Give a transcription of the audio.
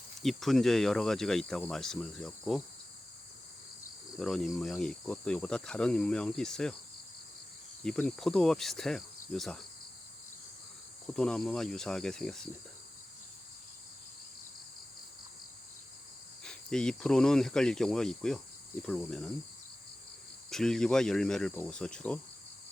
잎은 이제 여러 가지가 있다고 말씀을 드렸고, 이런 잎 모양이 있고 또 이보다 다른 잎 모양도 있어요. 잎은 포도와 비슷해요. 유사. 포도나무와 유사하게 생겼습니다. 이 잎으로는 헷갈릴 경우가 있고요. 잎을 보면은 줄기와 열매를 보고서 주로.